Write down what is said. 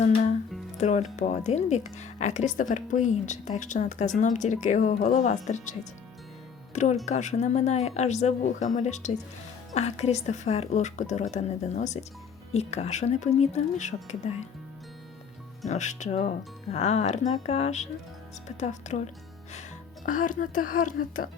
Троль по один бік, а Крістофер по інший, так що над казаном тільки його голова стирчить. Троль кашу наминає, аж за вуха лящить, а Крістофер ложку до рота не доносить і кашу непомітно в мішок кидає. Ну що, гарна каша? Спитав троль. Гарна та гарна та.